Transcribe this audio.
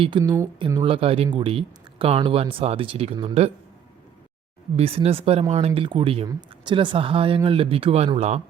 എന്നുള്ള കാര്യം കൂടി കാണുവാൻ സാധിച്ചിരിക്കുന്നുണ്ട്. ബിസിനസ് പരമാണെങ്കിൽ കൂടിയും ചില സഹായങ്ങൾ ലഭിക്കുവാനുള്ള